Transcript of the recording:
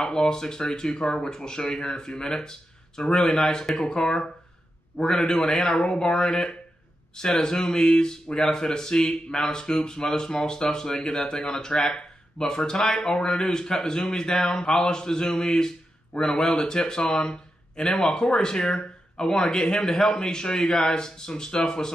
Outlaw 632 car, which we'll show you here in a few minutes. It's a really nice nickel car. We're gonna do an anti-roll bar in it, set of zoomies. We gotta fit a seat, mount a scoop, some other small stuff so they can get that thing on a track. But for tonight, all we're gonna do is cut the zoomies down, polish the zoomies. We're gonna weld the tips on. And then while Corey's here, I wanna get him to help me show you guys some stuff with some